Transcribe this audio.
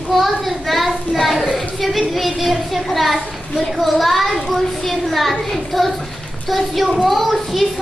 Кожен з нас знає, що відвідує всіх раз. Миколай був всіх нас, тож його усі.